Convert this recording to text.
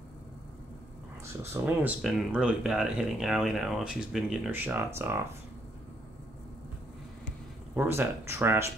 So Celine's been really bad at hitting Alley now. She's been getting her shots off. Where was that trash